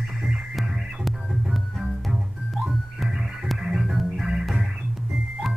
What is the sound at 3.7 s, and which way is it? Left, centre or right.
Music, centre.